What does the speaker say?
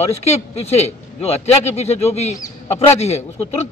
और इसके पीछे जो हत्या के पीछे जो भी अपराधी है उसको तुरंत।